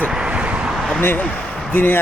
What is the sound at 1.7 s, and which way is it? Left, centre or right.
Speech, left.